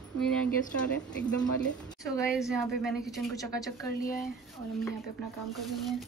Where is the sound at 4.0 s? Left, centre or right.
Left.